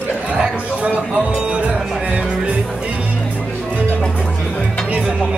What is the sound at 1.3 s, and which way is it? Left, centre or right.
Music, right.